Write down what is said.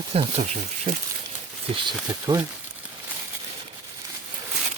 Это тоже вообще. Это что такое?